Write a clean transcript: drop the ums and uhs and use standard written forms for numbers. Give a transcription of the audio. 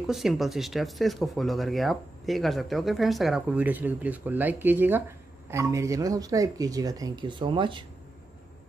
कुछ सिंपल सी स्टेप्स से इसको फॉलो करके आप पे कर सकते हो। ओके फ्रेंड्स, अगर आपको वीडियो अच्छी लगी प्लीज़ इसको लाइक कीजिएगा एंड मेरे चैनल को सब्सक्राइब कीजिएगा। Thank you so much.